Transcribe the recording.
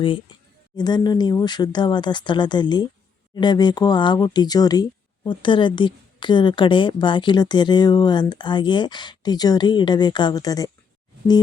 ಇದನ್ನು ನೀವು ಶುದ್ಧವಾದ ಸ್ಥಳದಲ್ಲಿ ಇಡಬೇಕು ಹಾಗೂ ಟಿಜೋರಿ ಉತ್ತರ ದಿಕ್ಕಿನ ಕಡೆ ಬಾಗಿಲು ತೆರೆಯುವ ಹಾಗೆ ಟಿಜೋರಿ ಇಡಬೇಕಾಗುತ್ತದೆ. ನೀವು.